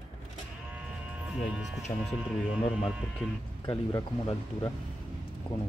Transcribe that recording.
Y ahí escuchamos el ruido normal porque él calibra como la altura con